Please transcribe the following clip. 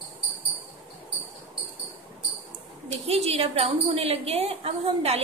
देखिए जीरा ब्राउन होने लग गया है। अब हम डालेंगे।